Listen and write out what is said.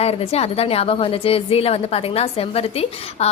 இருந்துச்சு. அதுதான் ஞாபகம் வந்துச்சு. ஜீல வந்து பார்த்தீங்கன்னா செம்பருத்தி.